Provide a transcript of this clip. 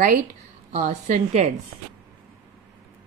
Write a sentence.